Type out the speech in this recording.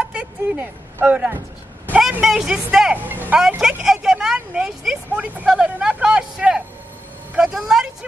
Katlettiğini öğrendik. Hem mecliste erkek egemen meclis politikalarına karşı kadınlar için